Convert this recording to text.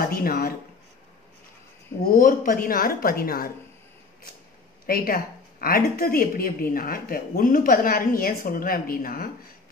16, ஓர் 16 16, ரைட்டா? அடுத்தது எப்படி அப்படின்னா, இப்போ 1 16ன்னு ஏன் சொல்கிறேன் அப்படின்னா,